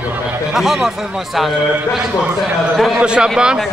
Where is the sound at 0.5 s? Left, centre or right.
Centre.